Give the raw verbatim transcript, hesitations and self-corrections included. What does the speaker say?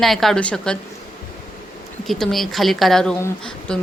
नाही काढू शकत की तुम्ही खाली करा रूम. तुम्ही.